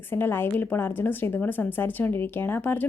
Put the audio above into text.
ലൈവിൽ ഇപ്പോൾ അർജുനും ശ്രീതും കൂടെ സംസാരിച്ചുകൊണ്ടിരിക്കുകയാണ്. അപ്പോൾ അർജുൻ